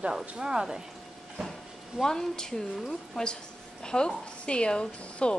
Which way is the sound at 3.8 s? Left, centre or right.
Left.